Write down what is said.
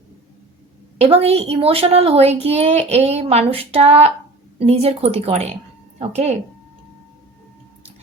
এবং এই ইমোশনাল হয়ে গিয়ে এই মানুষটা নিজের ক্ষতি করে, ওকে।